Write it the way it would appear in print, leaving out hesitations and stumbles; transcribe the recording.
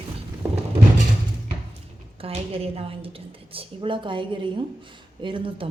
காய்கறியெல்லாம் வாங்கிட்டு வந்தாச்சு. இவ்வளோ காய்கறியும் 250.